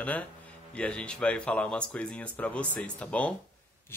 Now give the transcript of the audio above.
E a gente vai falar umas coisinhas pra vocês, tá bom?